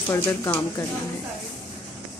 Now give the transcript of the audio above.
Further काम करना है।